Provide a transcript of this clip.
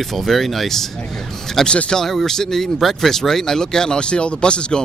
Beautiful, very nice. Thank you. I'm just telling her we were sitting there eating breakfast, right? And I look out and I see all the buses going.